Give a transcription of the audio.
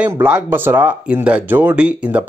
time black பஸ்டரா இந்த ஜோடி இந்த